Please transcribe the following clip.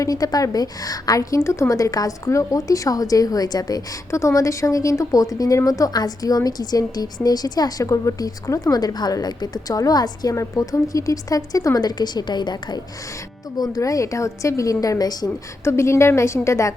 নিতে পারবে, আর কিন্তু তোমাদের কাজগুলো অতি সহজেই হয়ে যাবে। তো তোমাদের সঙ্গে কিন্তু প্রতিদিনের মতো আজকেও আমি কিচেন টিপস নিয়ে এসেছি। আশা করবো টিপসগুলো তোমাদের ভালো লাগবে। তো চলো আজকে আমার প্রথম কী টিপস থাকছে তোমাদেরকে সেটাই দেখাই। তো বন্ধুরা, এটা হচ্ছে ব্লেন্ডার মেশিন। তো ব্লেন্ডার মেশিনটা দেখো।